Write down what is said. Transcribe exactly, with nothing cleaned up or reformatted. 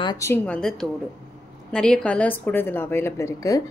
Matching வந்து தோடு. நிறைய கலர்ஸ் கூட இதில் அவைலபிள் இருக்குது.